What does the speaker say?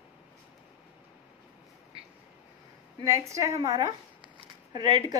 Next है हमारा red.